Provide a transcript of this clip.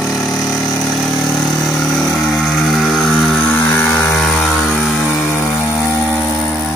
(no speech)